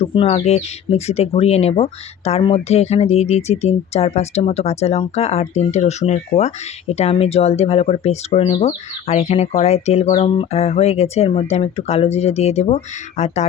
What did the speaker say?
শুকনো আগে মিক্সিতে ঘুরিয়ে নেব। তার মধ্যে এখানে দিয়ে দিয়েছি 3-4-5টে মতো কাঁচা লঙ্কা আর 3টে রসুনের কোয়া। এটা আমি জল দিয়ে ভালো করে পেস্ট করে নেব। আর এখানে কড়াইয়ে তেল গরম হয়ে গেছে, এর মধ্যে আমি একটু কালো জিরে দিয়ে দেবো। আর তার